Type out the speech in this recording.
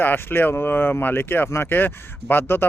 আসলে মালিকে আপনাকে বাধ্যতা।